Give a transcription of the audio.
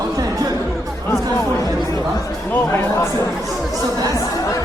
Okay, good. Let's go for it. So that's.